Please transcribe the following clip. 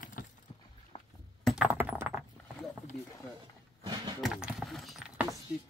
یا بیت.